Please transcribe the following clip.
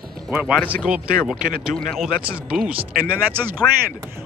Why does it go up there? What can it do now? Oh, that's his boost. And then that's his grand.